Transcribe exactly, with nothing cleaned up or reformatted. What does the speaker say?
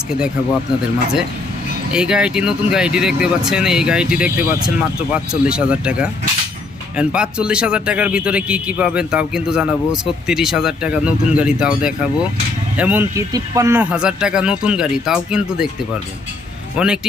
আজকে দেখাবো আপনাদের মাঝে। এই গাড়িটি, নতুন গাড়িটি দেখতে পাচ্ছেন, এই গাড়িটি দেখতে পাচ্ছেন মাত্র পাঁচচল্লিশ হাজার টাকা। অ্যান্ড পাঁচচল্লিশ হাজার টাকার ভিতরে কি কি পাবেন তাও কিন্তু জানাবো। ছত্রিশ হাজার টাকা নতুন গাড়ি তাও দেখাবো, এমনকি তিপ্পান্ন হাজার টাকা নতুন গাড়ি তাও কিন্তু দেখতে পারবেন। অনেকটি।